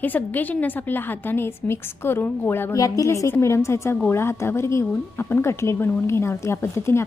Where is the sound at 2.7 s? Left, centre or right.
Left.